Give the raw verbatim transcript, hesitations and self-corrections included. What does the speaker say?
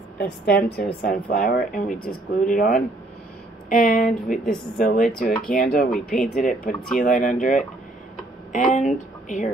a stem to a sunflower, and we just glued it on. And we, this is the lid to a candle. We painted it, put a tea light under it, and here.